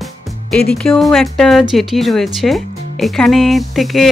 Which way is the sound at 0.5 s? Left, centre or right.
Centre.